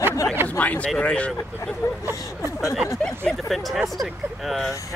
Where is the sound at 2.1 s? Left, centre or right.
Left.